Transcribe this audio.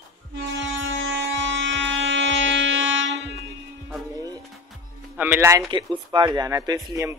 हमें लाइन के उस पार जाना है, तो इसलिए हम।